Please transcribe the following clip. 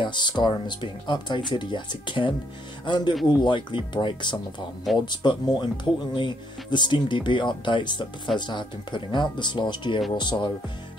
Skyrim is being updated yet again, and it will likely break some of our mods, but more importantly, the SteamDB updates that Bethesda have been putting out this last year or so